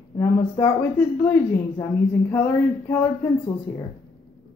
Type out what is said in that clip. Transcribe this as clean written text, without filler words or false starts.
And I'm going to start with his blue jeans. I'm using colored pencils here.